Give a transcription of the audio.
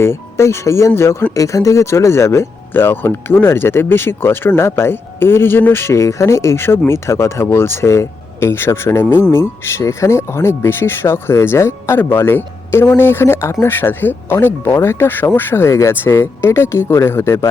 তাই সাইয়ান যখন এখান থেকে চলে যাবে তখন কিউনার যাতে বেশি কষ্ট না পায় এর জন্য সে এখানে এইসব মিথ্যা কথা বলছে। এইসব শুনে মিংমিং সেখানে অনেক বেশি শখ হয়ে যায় আর বলে, এর মানে এখানে আপনার সাথে অনেক বড় একটা সমস্যা হয়ে গেছে, এটা কি করে হতে পারে?